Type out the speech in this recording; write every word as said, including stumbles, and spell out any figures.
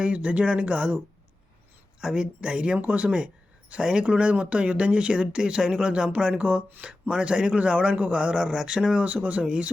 యుద్ధం చేయడానికి కాదు, అవి ధైర్యం కోసమే. సైనికులు ఉన్నది మొత్తం యుద్ధం చేసి ఎదుటి సైనికులను చంపడానికో మన సైనికులు చావడానికో కాదురా, రక్షణ వ్యవస్థ కోసం. ఈ.